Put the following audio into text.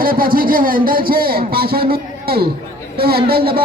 અને પછી જે હેન્ડલ છે પાછળનું, એ હેન્ડલ દબાવ.